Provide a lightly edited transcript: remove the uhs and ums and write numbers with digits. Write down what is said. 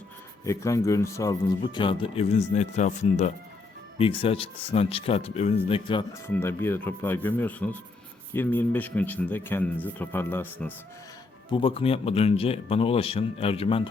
Ekran görüntüsü aldığınız bu kağıdı evinizin etrafında bilgisayar çıktısından çıkartıp evinizin etrafında bir yere toprağa gömüyorsunuz. 20-25 gün içinde kendinizi toparlarsınız. Bu bakımı yapmadan önce bana ulaşın. Ercüment.